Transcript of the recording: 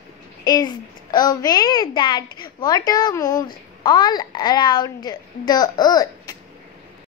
Is a way that water moves all around the earth.